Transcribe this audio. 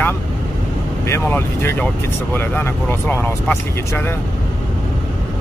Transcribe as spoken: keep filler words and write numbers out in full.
Kam, bemalol videoga olib ketsa bo'ladi. Ana ko'ryapsizlar, mana hozir pastlikka tushadi.